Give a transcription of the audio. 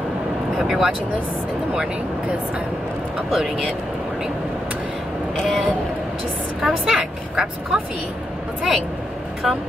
I hope you're watching this in the morning because I'm uploading it in the morning. And just grab a snack, grab some coffee. Let's hang. Come.